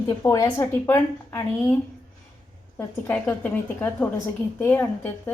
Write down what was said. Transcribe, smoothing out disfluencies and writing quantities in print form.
ते पोळ्यासाठी पण. आणि तर ती काय करते माहिती का, थोडंसं घेते आणि त्यात.